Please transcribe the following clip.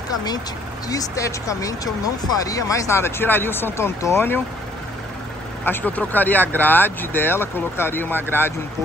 Esteticamente eu não faria mais nada. Tiraria o Santo Antônio. Acho que eu trocaria a grade dela, colocaria uma grade um pouco.